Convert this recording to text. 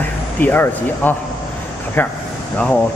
第二集啊，卡片，然后。